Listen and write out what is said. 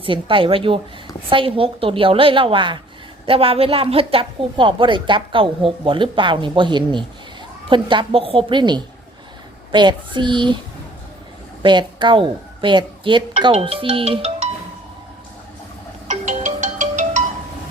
เส้นใต้ไว้อยู่ใส่6ตัวเดียวเลยแล้วว่า แต่ว่าเวลามาจับคู่พ่อบ่ได้จับ96บ่หรือเปล่านี่บ่เห็นนี่ เพิ่นจับบ่ครบเลยนี่84 89 87 94